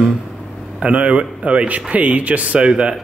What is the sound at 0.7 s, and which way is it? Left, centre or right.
A man's voice, right.